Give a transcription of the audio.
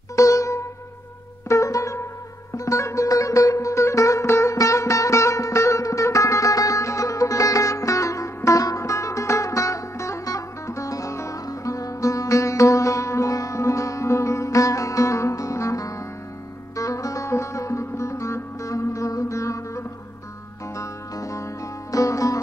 (no speech)